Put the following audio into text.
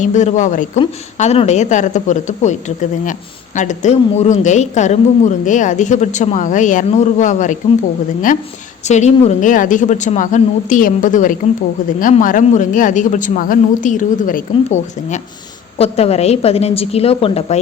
50 ரூபா வரைக்கும் அதனுடைய தரத்தை பொறுத்து போயிட்டுருக்குதுங்க. அடுத்து முருங்கை, கரும்பு முருங்கை அதிகபட்சமாக 200 ரூபா வரைக்கும் போகுதுங்க. செடி முருங்கை அதிகபட்சமாக 180 வரைக்கும் போகுதுங்க. மரம் முருங்கை அதிகபட்சமாக 120 வரைக்கும் போகுதுங்க. கொத்தவரை 15 கிலோ கொண்ட பை.